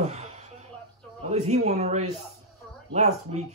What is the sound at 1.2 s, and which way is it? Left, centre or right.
A man's voice, right.